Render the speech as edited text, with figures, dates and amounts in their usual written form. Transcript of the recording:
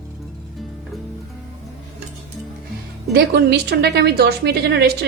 দেখুন, মিশ্রণটাকে আমি 10 মিনিটের জন্য রেস্টে।